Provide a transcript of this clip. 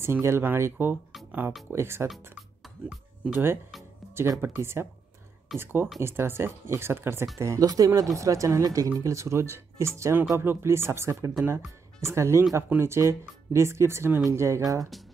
Single Bangri को आपको एक साथ जो है चिकट पट्टी से आप इसको इस तरह से एक साथ कर सकते हैं। दोस्तों ये मेरा दूसरा चैनल है टेक्निकल सूरज, इस चैनल को आप लोग प्लीज़ सब्सक्राइब कर देना। इसका लिंक आपको नीचे डिस्क्रिप्शन में मिल जाएगा।